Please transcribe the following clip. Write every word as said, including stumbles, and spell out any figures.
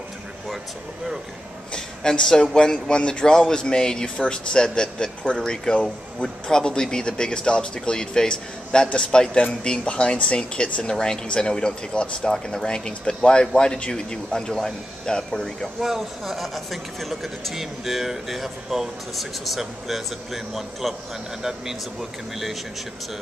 Report, so we're okay. And so when, when the draw was made, you first said that, that Puerto Rico would probably be the biggest obstacle you'd face. That despite them being behind Saint Kitts in the rankings. I know we don't take a lot of stock in the rankings, but why, why did you, you underline uh, Puerto Rico? Well, I, I think if you look at the team, they they have about six or seven players that play in one club, and, and that means the working relationships are